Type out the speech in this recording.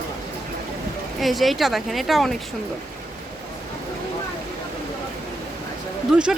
এই যে এইটা দেখেন, এটা অনেক সুন্দর। 200।